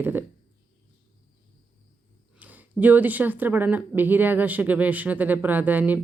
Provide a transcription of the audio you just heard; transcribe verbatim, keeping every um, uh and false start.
ജ്യോതിശാസ്ത്ര പഠനം, ബഹിരാകാശ ഗവേഷണത്തിന്റെ പ്രാധാന്യം.